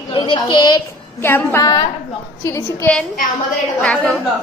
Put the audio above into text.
এই যে cake, Campa, chilli chicken, দেখো।